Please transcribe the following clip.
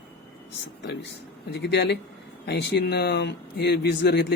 27. म्हणजे किती आले? 80 न हे 20 जर घेतले.